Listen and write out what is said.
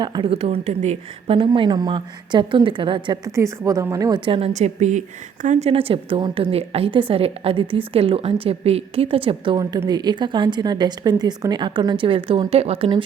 అడుగుతూ ఉంటుంది. పనమ్మాయినమ్మా, చెత్త ఉంది కదా, చెత్త తీసుకుపోదామని వచ్చానని చెప్పి కాంచన చెప్తూ ఉంటుంది. అయితే సరే అది తీసుకెళ్ళు అని చెప్పి గీత చెప్తూ ఉంటుంది. ఇక కాంచన డస్ట్బిన్ తీసుకుని అక్కడి నుంచి వెళ్తూ ఉంటే ఒక నిమిషం.